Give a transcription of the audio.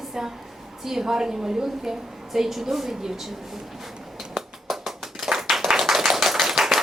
Ці гарні малюнки цієї чудової дівчинки.